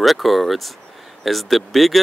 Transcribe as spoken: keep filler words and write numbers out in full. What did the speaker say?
Records as the biggest.